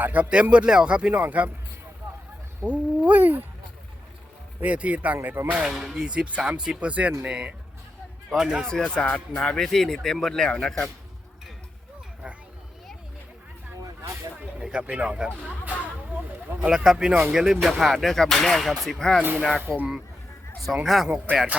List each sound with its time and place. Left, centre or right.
0.0 s speech: right
2.6 s speech: centre
4.6 s speech: right
5.6 s speech: centre
8.3 s speech: centre
8.6 s speech: centre
14.6 s speech: centre
15.8 s a sound: right
16.7 s speech: centre
19.7 s speech: right
20.8 s speech: centre